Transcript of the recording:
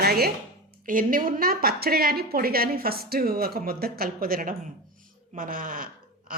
అలాగే ఎన్ని ఉన్నా పచ్చడి కానీ పొడి కానీ ఫస్ట్ ఒక ముద్ద కలుపుకు తినడం మన.